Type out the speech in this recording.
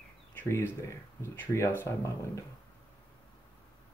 Tree is there. There's a tree outside my window.